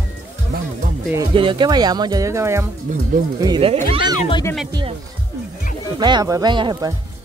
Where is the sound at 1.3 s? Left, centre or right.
Right.